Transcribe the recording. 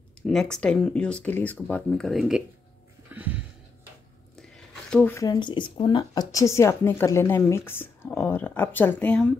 Next time use के लिए इसको बाद में करेंगे। तो फ्रेंड्स इसको ना अच्छे से आपने कर लेना है मिक्स। और अब चलते हैं हम।